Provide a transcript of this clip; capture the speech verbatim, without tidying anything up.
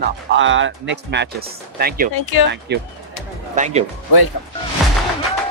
uh, next matches. Thank you. Thank you. Thank you. Thank you. Welcome.